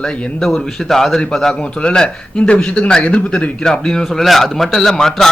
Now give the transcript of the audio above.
எந்த ஒரு விஷயத்தை ஆதரிப்பதாகவும் சொல்லல, இந்த விஷயத்துக்கு நான் எதிர்ப்பு தெரிவிக்கிறேன் அப்படின்னு சொல்லல. அது மட்டும் இல்ல, மற்ற